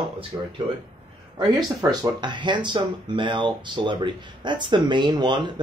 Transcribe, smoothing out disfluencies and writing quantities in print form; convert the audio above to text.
Let's get right to it. All right, here's the first one, a handsome male celebrity. That's the main one.